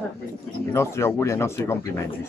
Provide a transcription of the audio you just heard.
I nostri auguri e i nostri complimenti.